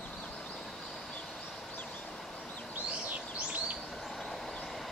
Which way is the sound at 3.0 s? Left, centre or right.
Right.